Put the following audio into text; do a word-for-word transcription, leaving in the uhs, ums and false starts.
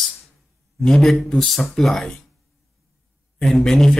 Needed to supply and manufacture.